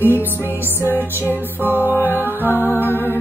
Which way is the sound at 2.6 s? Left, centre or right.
Left.